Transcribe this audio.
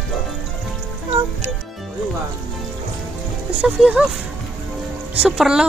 Alsof je hoofd. Super.